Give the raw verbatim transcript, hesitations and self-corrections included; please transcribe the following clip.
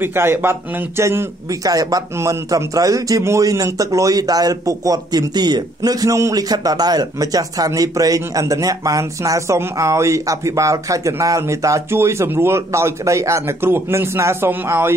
វិក័យប័ត្រនិងចេញវិក័យប័ត្រមិនត្រឹមត្រូវជាមួយនឹងទឹកលុយដែលពួកគាត់ទាមទារ។ នៅក្នុងលិខិតដដែល ម្ចាស់ស្ថានីយ៍ប្រេងឥន្ធនៈបានស្នើសុំឲ្យអភិបាលខេត្តកណ្ដាលមេត្តាជួយសម្រួលដោយក្តីអនុគ្រោះ និងស្នើសុំឲ្យ